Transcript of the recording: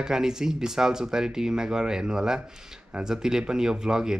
कुराकानी चाहिँ विशाल चौतारी टिभीमा गएर हेर्नु होला। जतिले पनि यो भ्लग।